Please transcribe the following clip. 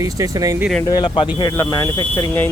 Registration అయింది. 2017లో manufacturing అయింది.